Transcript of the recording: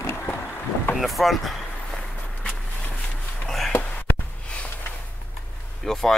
In the front, you'll find